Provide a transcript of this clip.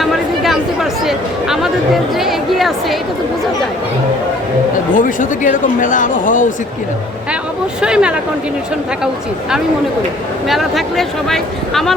আমাদেরকে আনতে পারছে, আমাদের দেশ যে এগিয়ে আছে, এটা তো বোঝা যায়। ভবিষ্যতে কি এরকম মেলা আরো হওয়া উচিত কিনা? হ্যাঁ, অবশ্যই মেলা কন্টিনিউশন থাকা উচিত আমি মনে করি। মেলা থাকলে সবাই আমার।